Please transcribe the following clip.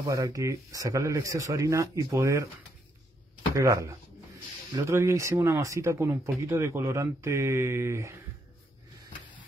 Para que sacarle el exceso de harina y poder pegarla. El otro día hicimos una masita con un poquito de colorante.